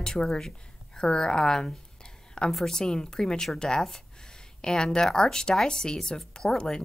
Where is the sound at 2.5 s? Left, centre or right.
Centre.